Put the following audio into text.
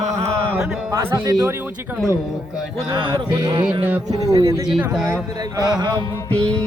પાછળથી દોરી ઊંચી કરો. લોકનાથેન પૂજિતા અહં.